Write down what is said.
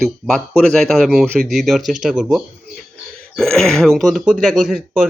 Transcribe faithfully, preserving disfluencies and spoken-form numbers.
বাদ পড়ে যায় তাহলে আমি অবশ্যই দিয়ে দেওয়ার চেষ্টা করব। এবং তোমাদের প্রতিটা ক্লাসের পর।